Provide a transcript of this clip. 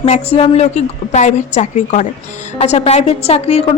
Maximum লোকই private চাকরি করে। আচ্ছা, প্রাইভেট চাকরির কোনো